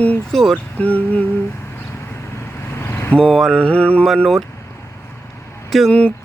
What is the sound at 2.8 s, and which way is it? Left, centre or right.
Vehicle, left.